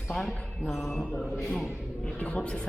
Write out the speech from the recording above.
Парк, на, ну, які хлопці.